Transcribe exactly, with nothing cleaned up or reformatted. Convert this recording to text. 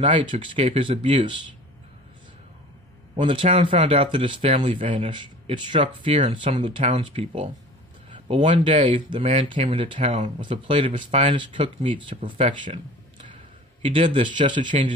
Night to escape his abuse. When the town found out that his family vanished, it struck fear in some of the townspeople. But one day the man came into town with a plate of his finest cooked meats to perfection. He did this just to change.